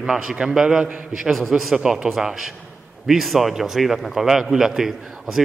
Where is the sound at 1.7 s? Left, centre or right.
Centre.